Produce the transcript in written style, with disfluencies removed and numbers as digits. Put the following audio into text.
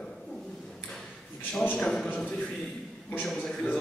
I książka, tylko że w tej chwili musiałbym za chwilę.